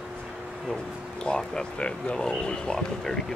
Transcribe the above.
They'll walk up there. They'll always walk up there to get.